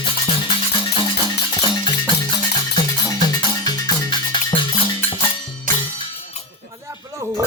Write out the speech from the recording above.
અલ્યા પેલો.